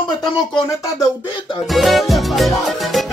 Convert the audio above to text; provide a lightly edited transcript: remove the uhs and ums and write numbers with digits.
Estamos con estas deuditas. Yo voy para allá.